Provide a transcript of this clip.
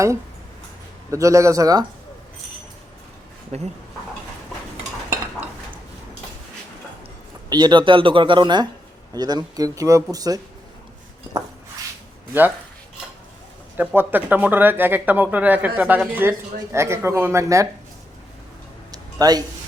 এটা জ্বলে গেছে গা, দেখি। এটা তেল ঢোকার কারণে এই যে দেন কীভাবে পুড়ছে। যাক, এটা প্রত্যেকটা মোটরে এক একটা মোটরে এক একটা টাকার শিট, এক এক রকমের ম্যাগনেট, তাই।